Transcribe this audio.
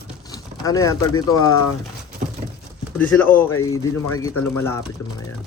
Ano yan, tag dito, hindi sila okay, hindi nyo makikita lumalapit yung mga yan.